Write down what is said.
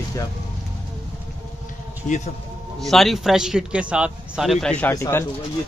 देखिए आप, ये सब सारी फ्रेश किट के साथ, सारे फ्रेश आर्टिकल। ये।